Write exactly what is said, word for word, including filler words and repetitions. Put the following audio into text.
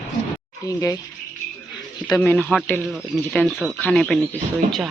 ठीक आहे. इथं मेन हॉटेल, म्हणजे त्यांचं खाण्यापिण्याची सोय, चहा.